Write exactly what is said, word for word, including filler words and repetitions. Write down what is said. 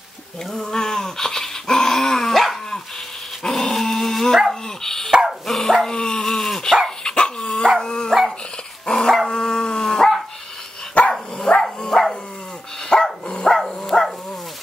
(no speech)